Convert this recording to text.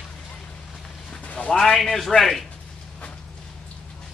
The line is ready.